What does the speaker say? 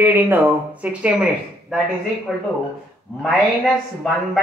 In 60 minutes, that is equal to minus 1 by.